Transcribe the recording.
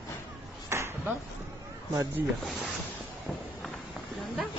کداں؟ مرضی آ۔ جاندا۔